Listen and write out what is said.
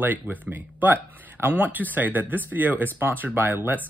Late with me. But I want to say that this video is sponsored by Let's